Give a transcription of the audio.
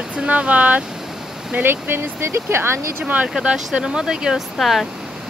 Fırtına var. Melek Venüs dedi ki anneciğim arkadaşlarıma da göster.